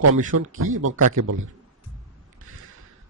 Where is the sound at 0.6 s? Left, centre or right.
Right.